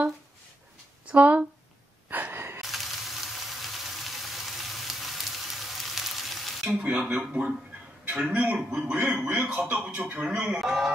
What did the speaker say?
좋아. 친구야, 내가 뭘 별명을 왜 갖다 붙여 별명을.